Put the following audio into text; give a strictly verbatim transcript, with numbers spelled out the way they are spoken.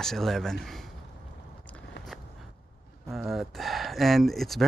eleven. Uh, and it's very